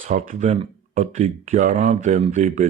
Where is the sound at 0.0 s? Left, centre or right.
Right.